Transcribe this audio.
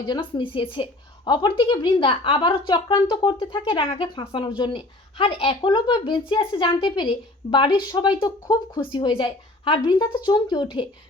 Poisonous মিশিয়েছে। অপরদিকে বৃন্দা আবারও চক্রান্ত করতে থাকে রাঙাকে ফাঁসানোর জন্যে। আর একলব্য বেঁচে আছে জানতে পেরে বাড়ির সবাই তো খুব খুশি হয়ে যায়, আর বৃন্দা তো চমকে ওঠে।